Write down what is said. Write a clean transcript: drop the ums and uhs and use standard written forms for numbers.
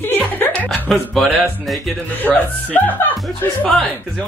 I was butt-ass naked in the front seat, which was fine, because the